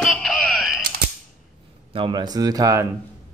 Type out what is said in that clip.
那我们来试试看。